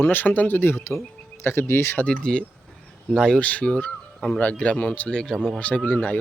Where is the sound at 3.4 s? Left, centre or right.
Left.